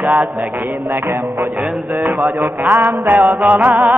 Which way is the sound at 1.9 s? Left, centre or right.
Right.